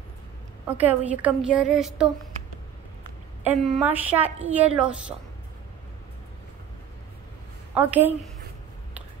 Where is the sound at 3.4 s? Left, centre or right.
Centre.